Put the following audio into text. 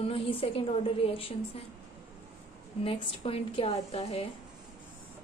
दोनों ही second order reactions हैं। Next point क्या आता है?